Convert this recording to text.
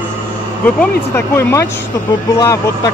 Вы помните такой матч, чтобы была вот такая